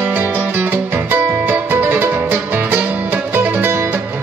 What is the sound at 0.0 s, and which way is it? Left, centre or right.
Music, right.